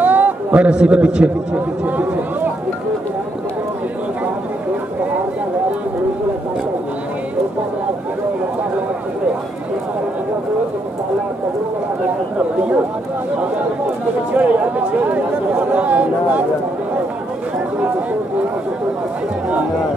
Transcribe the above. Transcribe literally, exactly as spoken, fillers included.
اور رسی توں پچھے۔